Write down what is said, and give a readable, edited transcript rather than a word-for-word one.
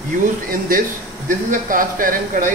Used in this. This is a cast iron kadai.